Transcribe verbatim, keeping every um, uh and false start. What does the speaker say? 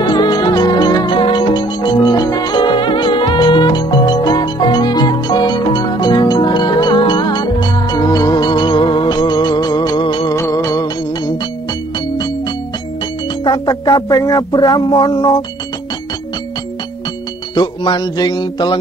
Katekaping Brahmana duk manjing teleng.